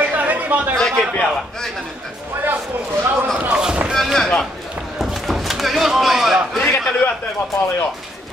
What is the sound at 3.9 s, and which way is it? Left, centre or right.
Speech, centre.